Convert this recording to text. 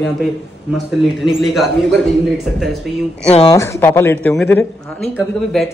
यहाँ पे मस्त लेटने के लिए एक आदमी ऊपर यूं लेट सकता है इस पे यूं। हाँ, पापा लेटते होंगे तेरे। हाँ नहीं, कभी कभी बैठ।